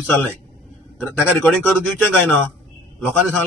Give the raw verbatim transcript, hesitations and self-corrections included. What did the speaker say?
विचारलें ताका रिकॉर्डिंग करून दिवचें काय ना. लोकांनी सांगलें.